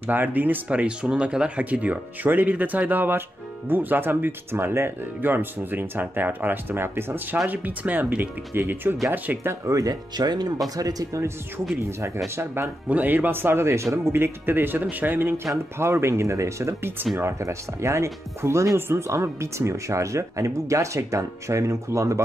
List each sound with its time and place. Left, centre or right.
0.0 s speech: right
7.4 s speech: right
9.7 s speech: right
10.1 s speech: right
10.8 s speech: right
12.4 s speech: right
12.8 s speech: right